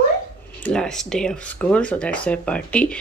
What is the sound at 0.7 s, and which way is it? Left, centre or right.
Speech, centre.